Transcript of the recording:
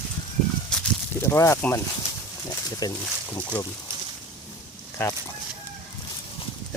ที่รากมัน เนี่ยจะเป็นกลุ่มๆครับ